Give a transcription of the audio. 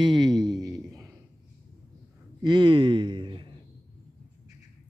2, 1.